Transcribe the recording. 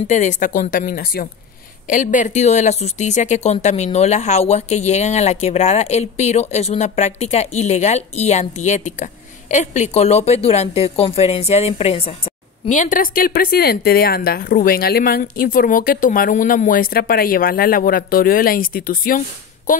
De esta contaminación. El vertido de la sustancia que contaminó las aguas que llegan a la quebrada El Piro es una práctica ilegal y antiética, explicó López durante conferencia de prensa. Mientras que el presidente de ANDA, Rubén Alemán, informó que tomaron una muestra para llevarla al laboratorio de la institución con